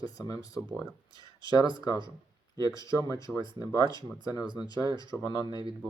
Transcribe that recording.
Самим собою. Ще раз кажу, якщо ми чогось не бачимо, це не означає, що воно не відбувається.